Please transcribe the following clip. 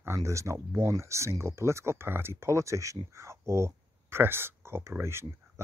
And there's not one single political party, politician or press corporation.